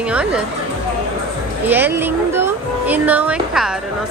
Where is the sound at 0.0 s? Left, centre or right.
Centre.